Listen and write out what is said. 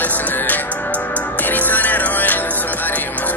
Listen to that. Anytime that I run into somebody, it must.